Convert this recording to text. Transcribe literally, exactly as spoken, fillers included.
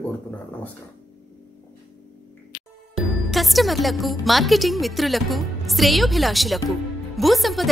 కోరుతున్నాను. నమస్కారం. కస్టమర్లకు, మార్కెటింగ్ మిత్రులకు, శ్రేయోభిలాషులకు భూసంపద.